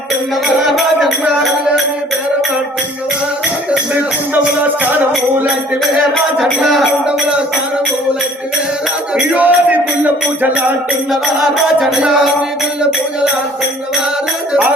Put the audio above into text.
రాజన్న, నీ కుండముల స్థానములంటివే రాజన్న, అయ్యో నీ గుళ్ళ పూజలు అంటున్నవా రాజన్న.